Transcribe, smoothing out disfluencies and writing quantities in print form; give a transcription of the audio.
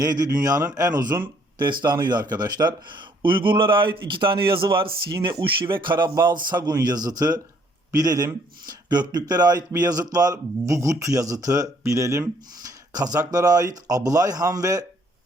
Neydi? Dünyanın en uzun destanıydı arkadaşlar. Uygurlara ait iki tane yazı var. Sine Uşi ve Karabalsagun yazıtı bilelim. Göktürklere ait bir yazıt var. Bugut yazıtı bilelim. Kazaklara ait Ablayhan ve